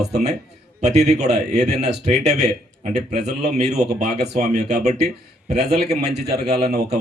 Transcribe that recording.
వస్తున్నాయి. ప్రతిదీ కూడా ఏదైనా స్ట్రైట్ అవే అంటే ప్రజల్లో మీరు ఒక భాగస్వామ్యం కాబట్టి ప్రజలకి మంచి జరగాలన్న ఒక.